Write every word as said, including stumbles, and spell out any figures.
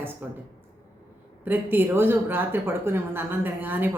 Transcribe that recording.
వేసుకోండి. ప్రతిరోజు రాత్రి పడుకునే ముందు అన్నం తినగానే.